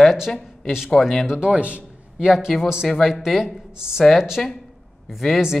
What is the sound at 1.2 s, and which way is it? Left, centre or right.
Speech, right.